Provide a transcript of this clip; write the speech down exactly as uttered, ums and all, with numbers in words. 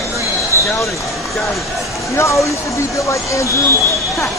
Gowdy, Gowdy. You know, I used to be built like Andrew.